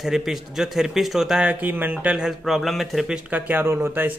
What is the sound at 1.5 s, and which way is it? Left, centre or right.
Speech, right.